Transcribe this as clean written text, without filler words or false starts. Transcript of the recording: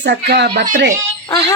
అక్క బర్త్డే.